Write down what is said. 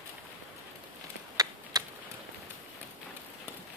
(no speech)